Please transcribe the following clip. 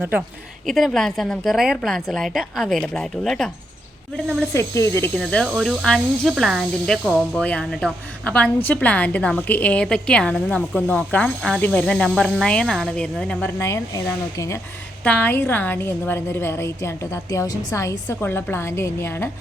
കേട്ടോ. ഇത്തരം പ്ലാന്റ്സാണ് നമുക്ക് റെയർ പ്ലാന്റ്സുകളായിട്ട് അവൈലബിൾ ആയിട്ടുള്ളത് കേട്ടോ. ഇവിടെ നമ്മൾ സെറ്റ് ചെയ്തിരിക്കുന്നത് ഒരു 5 പ്ലാന്റിന്റെ കോംബോയാണ് കേട്ടോ. അപ്പോൾ 5 പ്ലാന്റ് നമുക്ക് ഏതൊക്കെയാണെന്ന് നമുക്ക് നോക്കാം. ആദ്യം വരുന്ന നമ്പർ 9 ആണ് വരുന്നത്. നമ്പർ 9 ഏതാണെന്ന് നോക്കി കഴിഞ്ഞാൽ തായ് റാണി എന്ന് പറയുന്ന ഒരു വെറൈറ്റി ആണ് കേട്ടോ. അത് അത്യാവശ്യം സൈസൊക്കെ ഉള്ള പ്ലാന്റ് തന്നെയാണ്.